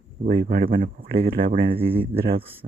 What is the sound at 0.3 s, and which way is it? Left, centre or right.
Speech, right.